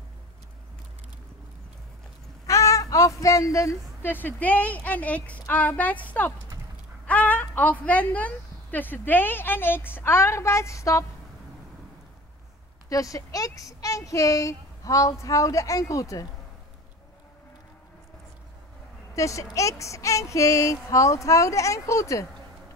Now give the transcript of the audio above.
A afwenden tussen D en X arbeidsstap. A afwenden tussen D en X arbeidsstap. Tussen X en G halt houden en groeten. Tussen X en G halt houden en groeten.